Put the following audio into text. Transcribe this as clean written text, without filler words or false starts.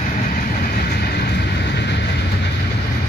(no speech)